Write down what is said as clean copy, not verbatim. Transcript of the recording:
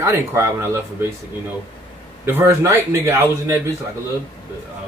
I didn't cry when I left for basic, you know. The first night, nigga, I was in that bitch like a little.